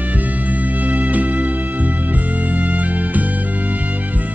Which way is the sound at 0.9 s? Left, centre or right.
Right.